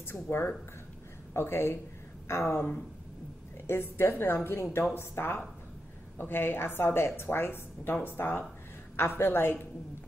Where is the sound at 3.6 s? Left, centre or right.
Left.